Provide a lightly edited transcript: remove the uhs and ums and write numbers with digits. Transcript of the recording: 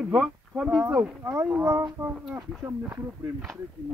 Bva, fambisa uko. Aiwa, bhisha mune problem straight.